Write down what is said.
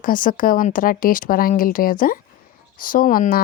ಕಸಕ್ಕೆ ಒಂಥರ ಟೇಸ್ಟ್ ಬರಂಗಿಲ್ಲ ರೀ ಅದು. ಸೊ ಒಂದು.